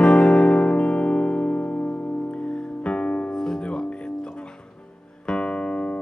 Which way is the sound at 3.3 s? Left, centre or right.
Centre.